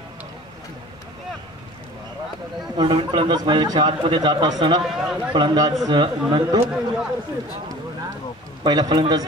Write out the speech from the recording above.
नवीन फलंदाज मैदानाच्या आतमध्ये जात असताना फलंदाज नंदू, पहिला फलंदाज.